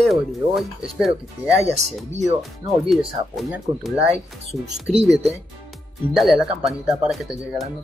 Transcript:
De hoy. Espero que te haya servido. No olvides apoyar con tu like, suscríbete y dale a la campanita para que te llegue la